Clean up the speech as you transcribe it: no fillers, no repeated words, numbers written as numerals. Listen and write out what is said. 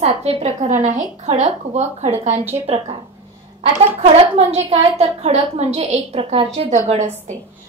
सातवे प्रकरण आहे खडक व खडकांचे प्रकार. आता खडक म्हणजे काय, तर खडक म्हणजे एक प्रकारचे दगड असते.